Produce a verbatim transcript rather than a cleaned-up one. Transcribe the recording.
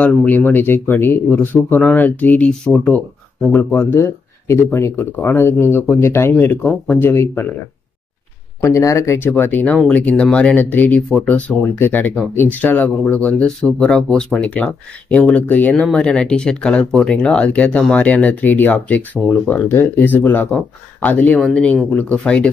மூலியமாக டிடெக்ட் பண்ணி ஒரு சூப்பரான three D photo உங்களுக்கு வந்து இது பண்ணி கொடுக்கும். ஆனால் அதுக்கு நீங்கள் கொஞ்சம் டைம் எடுக்கும், கொஞ்சம் வெயிட் பண்ணுங்கள். கொஞ்ச நேரம் கழித்து பார்த்தீங்கன்னா உங்களுக்கு இந்த மாதிரியான three D photos உங்களுக்கு கிடைக்கும். இன்ஸ்டாவில் உங்களுக்கு வந்து சூப்பராக போஸ்ட் பண்ணிக்கலாம். உங்களுக்கு என்ன மாதிரியான T shirt colour போடுறீங்களோ அதுக்கேற்ற மாதிரியான three D objects உங்களுக்கு வந்து விசிபிள் ஆகும். அதுலேயே வந்து நீங்கள் உங்களுக்கு ஃபைவ்.